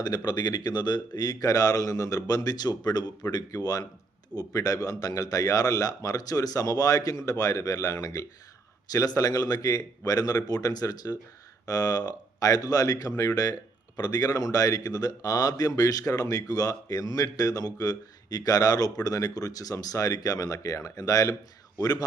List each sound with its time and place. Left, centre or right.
0.3 s a man's voice: left